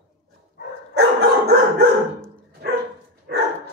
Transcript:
(no speech)